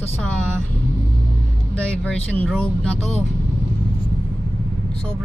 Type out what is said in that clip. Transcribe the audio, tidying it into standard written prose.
Sa diversion road na to. Sobrang